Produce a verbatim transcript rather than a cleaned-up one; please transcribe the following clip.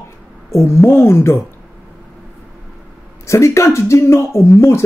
au monde. C'est-à-dire, quand tu dis non au monde,